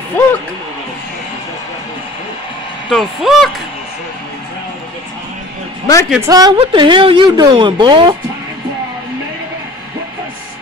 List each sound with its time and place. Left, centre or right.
0.2 s speech: centre
2.9 s speech: centre
6.0 s speech: centre
6.3 s a woman's voice: centre